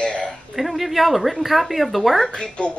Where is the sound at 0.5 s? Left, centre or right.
Centre.